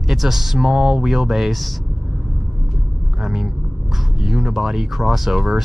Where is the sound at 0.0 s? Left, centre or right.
Centre.